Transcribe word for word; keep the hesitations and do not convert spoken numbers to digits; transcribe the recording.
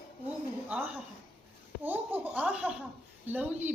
ओ हो, आ हा हा, ओ हो, आ हा हा, लवली.